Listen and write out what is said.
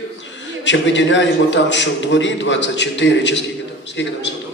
Чи виділяємо там, що в дворі 24, чи скільки там соток?